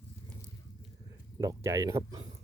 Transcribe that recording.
ดอกใหญ่นะครับ